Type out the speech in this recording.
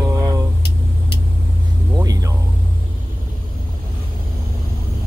すごいな。